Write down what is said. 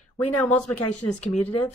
We know multiplication is commutative,